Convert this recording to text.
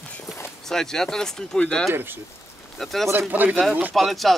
Słuchajcie, ja teraz z tym pójdę. Pierwszy. Ja teraz z tym pójdę, Podaj mi ten nóż. Popalę.